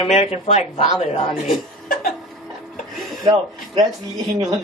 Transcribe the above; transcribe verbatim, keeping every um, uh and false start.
American flag vomited on me. No, that's the England.